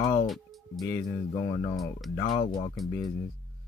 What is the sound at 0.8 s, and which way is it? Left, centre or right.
Speech, centre.